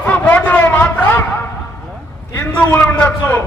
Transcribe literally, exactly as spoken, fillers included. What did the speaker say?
బోర్డులో మాత్రం హిందువులు ఉండొచ్చు.